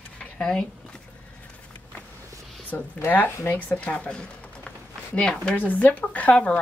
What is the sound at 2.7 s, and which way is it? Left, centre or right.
A woman's voice, left.